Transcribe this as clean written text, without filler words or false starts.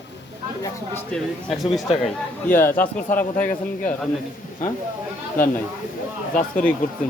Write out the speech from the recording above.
120 টাকাই। ইয়া চাষ করে ছাড়া কোথায় গেছেন কি আর? হ্যাঁ, যান নাই, চাষ করেই করতেন।